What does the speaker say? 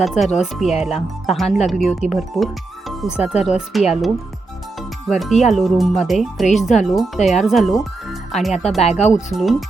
उसाचा रस पियायला. तहान लागली होती भरपूर. उसाचा रस पियालो, वरती आलो रूममध्ये, फ्रेश झालो, तयार झालो आणि आता बॅगा उचलून.